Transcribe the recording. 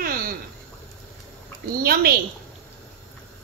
Yummy.